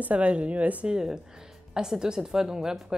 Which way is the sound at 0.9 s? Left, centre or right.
Centre.